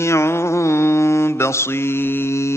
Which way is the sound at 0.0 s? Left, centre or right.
Left.